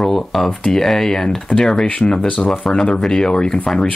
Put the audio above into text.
Of dA, and the derivation of this is left for another video, or you can find resources.